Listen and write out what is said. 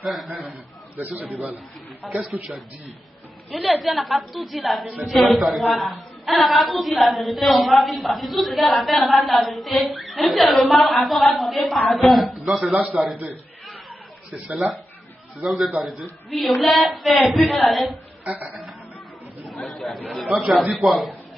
Laissez ce débat-là. Qu'est-ce que tu as dit? Je lui ai dit, elle n'a qu'à tout dire la vérité. Voilà. Elle n'a qu'à tout dire la vérité, on va vite partir. Tout ce qu'elle a fait, elle n'a qu'à dire la vérité. Même si elle le mal, on va demander pardon. Non, c'est là que tu t'es arrêté. C'est celle-là? C'est là où vous êtes arrêté? Oui, je voulais faire, puis elle allait. Toi, tu as dit quoi?